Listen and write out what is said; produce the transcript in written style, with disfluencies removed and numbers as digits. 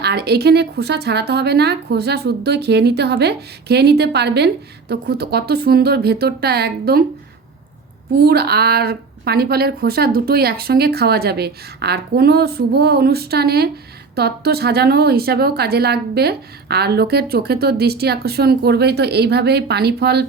আর এখানে খোসা ছাড়াতে হবে না, খোসা শুদ্ধই খেয়ে নিতে হবে, খেয়ে নিতে পারবেন। তো কত সুন্দর ভেতরটা একদম পুর আর পানিফলের খোসা দুটোই একসঙ্গে খাওয়া যাবে। আর কোনো শুভ অনুষ্ঠানে তত্ত্ব সাজানো হিসাবেও কাজে লাগবে, আর লোকের চোখে তো দৃষ্টি আকর্ষণ করবেই। তো এইভাবেই পানিফল।